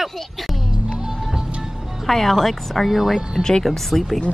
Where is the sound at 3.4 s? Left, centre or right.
Left.